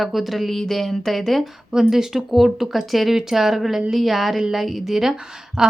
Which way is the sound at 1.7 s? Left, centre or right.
Centre.